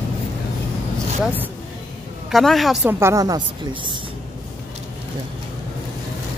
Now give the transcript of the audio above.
Can I have some bananas, please? Yeah.